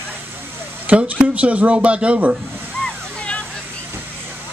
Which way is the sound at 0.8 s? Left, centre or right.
Right.